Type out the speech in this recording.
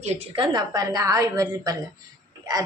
வச்சுருக்கேன். இந்த பாருங்கள், ஆவி வருது பாருங்கள்.